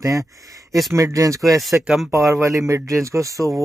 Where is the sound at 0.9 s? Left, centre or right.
Right.